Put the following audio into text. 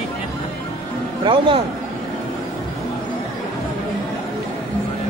Trauma.